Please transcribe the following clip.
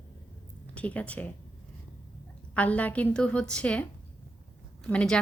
ঠিক আছে? আল্লাহ কিন্তু হচ্ছে মানে যার।